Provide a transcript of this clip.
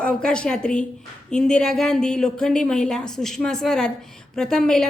અવકાશયાત્રી, ઇન્દિરા ગાંધી લોખંડી મહિલા, સુષ્મા સ્વરાજ પ્રથમ મહિલા.